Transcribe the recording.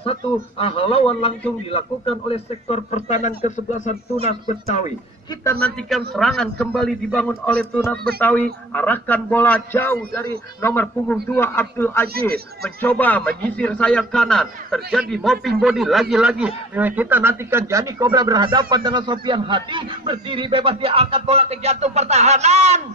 Satu haluan langsung dilakukan oleh sektor pertahanan kesebelasan Tunas Betawi. Kita nantikan serangan kembali dibangun oleh Tunas Betawi. Arahkan bola jauh dari nomor punggung 2 Abdul Aziz. Mencoba menyisir sayap kanan. Terjadi moving body lagi-lagi. Kita nantikan Jani Kobra berhadapan dengan Sofian Hadi. Berdiri bebas, dia angkat bola ke jantung pertahanan.